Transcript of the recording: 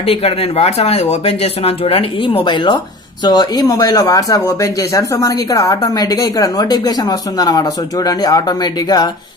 ఇక్కడ నేను వాట్సాప్ అనేది ఓపెన్ చేస్తున్నాను చూడండి ఈ మొబైల్లో. సో ఈ మొబైల్లో వాట్సాప్ ఓపెన్ చేశాను. సో మనకి ఇక్కడ ఆటోమేటిక్ గా ఇక్కడ నోటిఫికేషన్ వస్తుంది అనమాట. సో చూడండి, ఆటోమేటిక్ గా.